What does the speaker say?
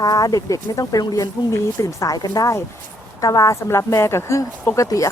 เด็กๆไม่ต้องไปโรงเรียนพรุ่งนี้ตื่นสายกันได้ แต่ว่าสำหรับแม่ก็คือปกติอะ